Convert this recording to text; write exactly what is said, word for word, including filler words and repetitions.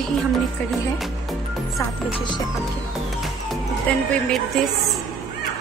ही हमने करी है सात बजे से आके। Then we made this.